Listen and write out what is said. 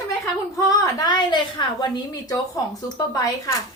ใช่ไหมคะคุณพ่อได้เลยค่ะ วันนี้มีโจ๊กของซูเปอร์ไบค์ค่ะ